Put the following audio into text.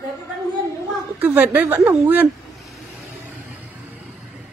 Cái vệt đấy vẫn là nguyên.